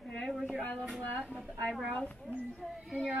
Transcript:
Okay, where's your eye level at? About the eyebrows. Then your